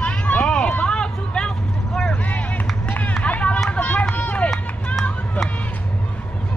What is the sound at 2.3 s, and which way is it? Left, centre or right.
Run, left.